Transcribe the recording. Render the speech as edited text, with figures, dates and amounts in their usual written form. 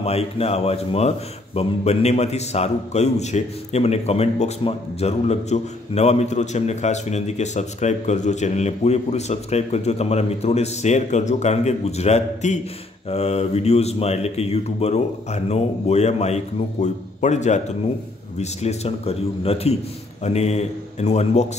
માઇકના અવાજમાં બંનેમાંથી સારું કયું છે એ મને કમેન્ટ બોક્સમાં જરૂર લખજો. નવા મિત્રો છે એમને ખાસ વિનંતી કે સબસ્ક્રાઈબ કરજો ચેનલને, પૂરેપૂરું સબસ્ક્રાઈબ કરજો, તમારા મિત્રોને શેર કરજો, કારણ કે ગુજરાતી વિડીયોઝમાં એટલે કે યુટ્યુબરો આનો બોયા માઇકનું કોઈ પણ જાતનું વિશ્લેષણ કર્યું નથી અને એનું અનબોક્સિંગ.